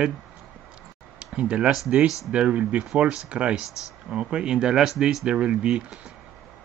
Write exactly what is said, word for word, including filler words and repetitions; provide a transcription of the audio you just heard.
In the last days, there will be false Christs. Okay? In the last days, there will be